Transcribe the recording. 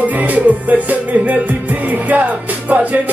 Dýl, tak se mi hned líp dýchá. Páč.